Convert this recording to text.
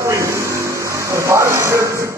Com vários.